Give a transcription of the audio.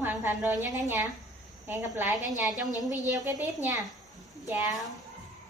Hoàn thành rồi nha cả nhà. Hẹn gặp lại cả nhà trong những video kế tiếp nha. Chào.